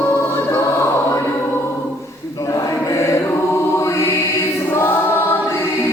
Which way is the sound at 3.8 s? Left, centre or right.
Left.